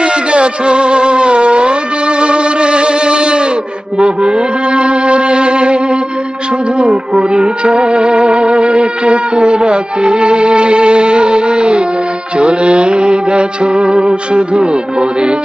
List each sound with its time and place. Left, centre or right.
0.0 s music: right